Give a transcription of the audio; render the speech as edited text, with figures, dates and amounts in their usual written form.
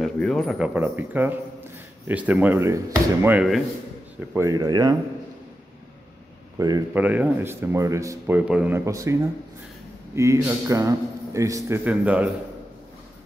Hervidor, acá para picar. Este mueble se mueve, se puede ir allá, puede ir para allá. Este mueble se puede poner en una cocina. Y acá este tendal.